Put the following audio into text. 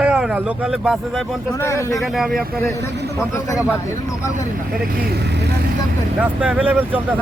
টাকা না, লোকালে বাসে যায় 50 টাকা, সেখানে আমি আপনার 50 টাকা বাদ দিই। এটা লোকাল গাড়ি না, এটা কি? এটা রিজার্ভ গাড়ি। রাস্তা অ্যাভেলেবেল চলতেছে।